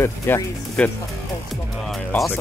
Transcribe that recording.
Good. Yeah, good. All right, Awesome.